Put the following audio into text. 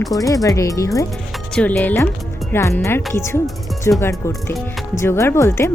করে এবার রেডি হয়ে চলে এলাম রান্নার কিছু জোগাড় করতে। জোগাড় বলতে